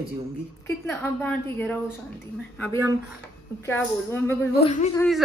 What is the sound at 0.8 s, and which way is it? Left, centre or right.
Speech, centre.